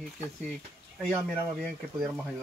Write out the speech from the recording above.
Y que si ella miraba bien que pudiéramos ayudar.